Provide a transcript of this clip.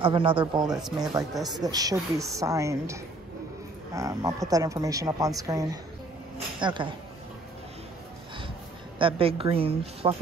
Of another bowl that's made like this that should be signed. I'll put that information up on screen. Okay. That big green fluffy.